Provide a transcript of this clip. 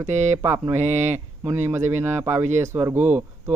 ते पाप नोहे. म्हणून मजविन पाविजे स्वर्गू तो.